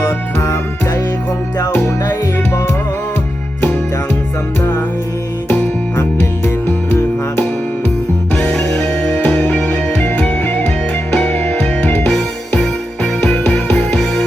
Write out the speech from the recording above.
ถามใจของเจ้าได้บ่ จริงจังส่ำใด ฮักเล่นๆ หรือฮัก